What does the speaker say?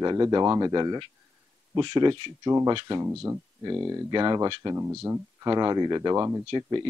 Devam ederler. Bu süreç Cumhurbaşkanımızın, Genel Başkanımızın kararıyla devam edecek ve